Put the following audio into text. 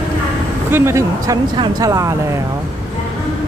ขึ้นมาถึงชั้นชานชาลาแล้ว